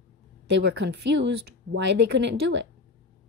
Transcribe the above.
They were confused why they couldn't do it.